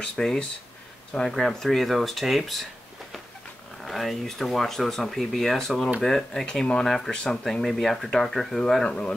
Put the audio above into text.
Space. So I grabbed 3 of those tapes. I used to watch those on PBS a little bit. It came on after something, maybe after Doctor Who, I don't really